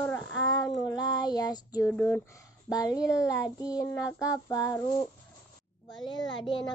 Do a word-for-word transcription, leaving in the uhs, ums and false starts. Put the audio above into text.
Qur'anu la yasjudun balil ladina kafaru balil ladina.